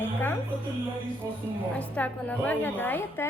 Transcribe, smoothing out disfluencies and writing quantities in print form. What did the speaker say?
Ось так вона виглядає.